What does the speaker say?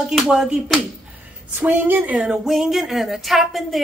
Wuggie beat. Swinging and a winging and a tapping.